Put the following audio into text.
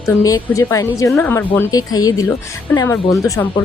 তো মেয়ে খুঁজে পায়নি জন্য আমার বোনকেই খাইয়ে দিল, মানে আমার বোন তো সম্পর্ক।